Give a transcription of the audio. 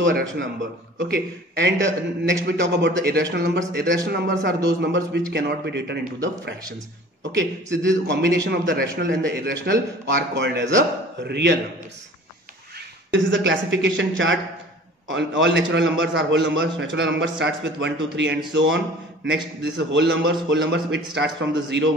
A rational number. Okay, and next we talk about the irrational numbers. Irrational numbers are those numbers which cannot be written into the fractions. Okay, so this combination of the rational and the irrational are called as a real numbers. This is the classification chart. All natural numbers are whole numbers. Natural number starts with 1, 2, 3 and so on. Next, this is whole numbers. Whole numbers, it starts from the 0,